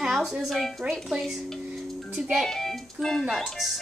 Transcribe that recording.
House is a great place to get Goomnuts.